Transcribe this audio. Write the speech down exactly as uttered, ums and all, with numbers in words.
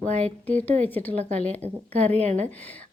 വഴറ്റിയിട്ട് വെച്ചിട്ടുള്ള കളി കറിയാണ്.